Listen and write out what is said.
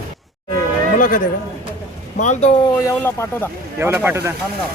मुलाखत आहे का? माल तो येवला पाटोदा. येवला पाटोदा. खानगाव.